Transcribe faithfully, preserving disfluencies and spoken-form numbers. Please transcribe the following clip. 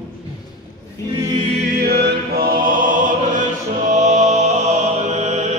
Fiecare și-are.